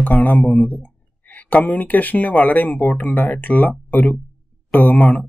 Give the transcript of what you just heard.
കാണാൻ പോകുന്നത് കമ്മ്യൂണിക്കേഷനിൽ വളരെ ഇമ്പോർട്ടന്റ് ആയിട്ടുള്ള ഒരു ടേമാണ്.